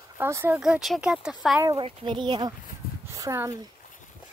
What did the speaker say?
Also, go check out the firework video from